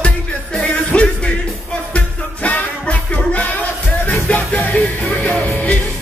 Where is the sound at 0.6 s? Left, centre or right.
Centre.